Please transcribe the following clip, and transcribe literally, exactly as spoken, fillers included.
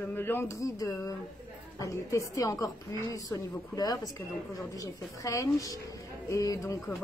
Je me languis de aller tester encore plus au niveau couleur parce que donc aujourd'hui j'ai fait French et donc.